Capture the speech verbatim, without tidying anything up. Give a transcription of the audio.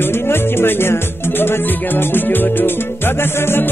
Olina okimanya amazzi gaba ku kyoto bagasanga.